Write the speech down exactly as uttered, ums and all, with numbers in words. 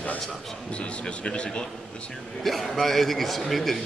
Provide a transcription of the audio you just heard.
Not stops. Is this as good as he looked this year? Yeah, I think it's. I mean,